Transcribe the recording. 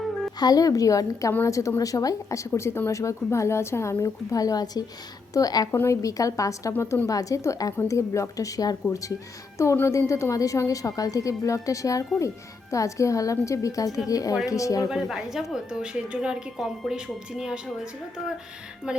Hello everyone, কেমন আছো তোমরা সবাই? আশা করছি তোমরা সবাই খুব ভালো আছো আর আমিও খুব ভালো আছি। তো এখন ওই বিকাল 5টা মতন বাজে, তো এখন থেকে ব্লগটা শেয়ার করছি। তো অন্যদিন তো তোমাদের সঙ্গে সকাল থেকে ব্লগটা শেয়ার করি, তো আজকে ভাবলাম যে বিকাল থেকে আর কি শেয়ার করি। বাড়ি যাব, তো সেই জন্য আর কি কম করেই সবজি নিয়ে আসা হয়েছিল। তো মানে।